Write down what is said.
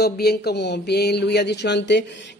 Bien, como bien Luis ha dicho antes,